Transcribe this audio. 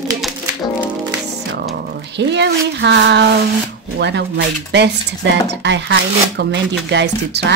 So here we have one of my best that I highly recommend you guys to try.